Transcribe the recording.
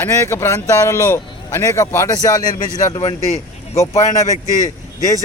అనేక ప్రాంతాలలో అనేక పాఠశాలలు నిర్మించినటువంటి గొప్ప వ్యక్తి. దేశ.